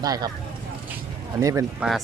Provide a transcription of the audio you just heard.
ได้ครับ อันนี้เป็นปลา